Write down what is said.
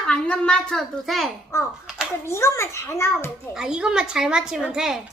안 맞춰도 돼. 어차피 이것만 잘 나오면 돼. 아, 이것만 잘 맞추면 돼.